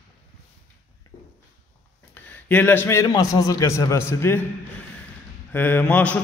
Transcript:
Yerləşmə yeri Masazır qəsəbəsidir. Marşrut.